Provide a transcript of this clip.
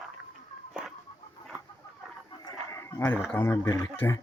Hadi bakalım hep birlikte.